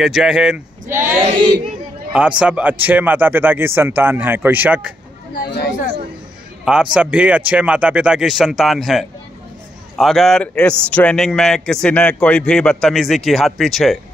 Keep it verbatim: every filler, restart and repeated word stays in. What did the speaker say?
जय हिंद। आप सब अच्छे माता पिता की संतान हैं, कोई शक? आप सब भी अच्छे माता पिता की संतान हैं। अगर इस ट्रेनिंग में किसी ने कोई भी बदतमीज़ी की, हाथ पीछे।